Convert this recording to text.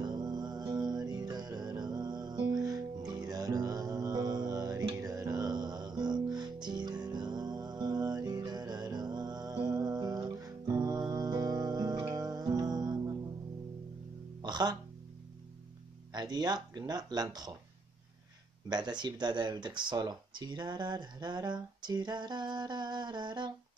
واخا هادي قلنا l'intro. بعدا تيبدا داك السولو.